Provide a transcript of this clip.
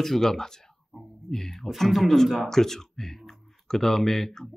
주가 맞아요. 예, 삼성전자. 그렇죠. 예. 그 다음에